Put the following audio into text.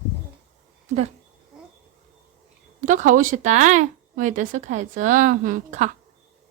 धर. तो खाऊ शकताय होय, तसं खायचं. खा.